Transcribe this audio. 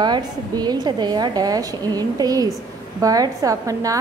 Birds built their dash in trees. Birds अपना।